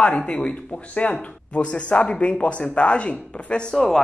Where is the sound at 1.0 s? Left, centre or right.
Left.